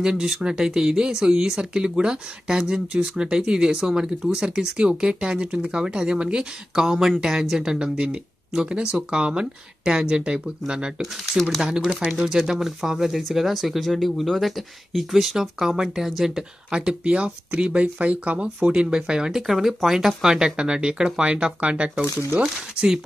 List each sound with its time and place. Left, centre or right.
0.0 s speech: centre
16.7 s speech: centre
19.4 s speech: centre; by 22.0 s right
22.4 s speech: centre